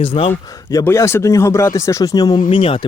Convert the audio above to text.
знав. Я боявся до нього братися, щось в ньому міняти.